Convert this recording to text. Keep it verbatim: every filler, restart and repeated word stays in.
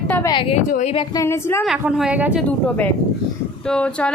একটা ব্যাগ, এই যে ওই ব্যাগটা এনেছিলাম, এখন হয়ে গেছে দুটো ব্যাগ। তো চলো।